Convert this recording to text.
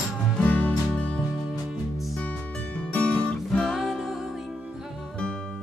Hearts, following hearts.